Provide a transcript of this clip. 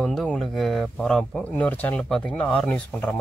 வந்து உங்களுக்கு பவர் ஆம்பும், இன்னொரு சேனலில் பார்த்தீங்கன்னா ஹார்ன் யூஸ் பண்ணுற மாதிரி.